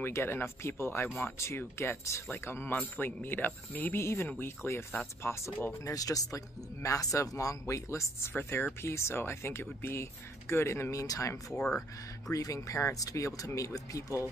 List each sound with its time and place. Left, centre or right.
0.0 s speech: left
4.6 s speech: left
5.2 s speech: left
5.9 s speech: left
11.5 s speech: centre
12.3 s speech: left